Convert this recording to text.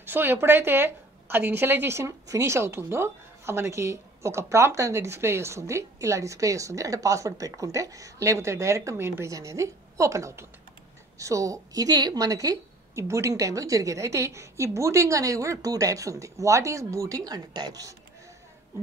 So ఎప్పుడైతే అది initialisation finish అవుతుందో మనకి ఒక ప్రాంప్ట్ అనేది డిస్ప్లే చేస్తుంది, ఇలా డిస్ప్లే చేస్తుంది. అంటే పాస్వర్డ్ పెట్టుకుంటే, లేకపోతే direct main page అనేది ఓపెన్ అవుతుంది. సో ఇది మనకి ఈ బూటింగ్ టైంలో జరిగేది. అయితే ఈ బూటింగ్ అనేది కూడా 2 టైప్స్ ఉంది. What is booting and types.